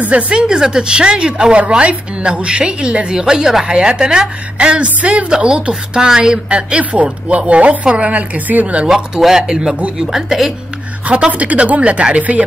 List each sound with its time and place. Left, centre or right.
0.0 s a woman's voice: right
8.8 s speech: centre
11.1 s a woman's voice: right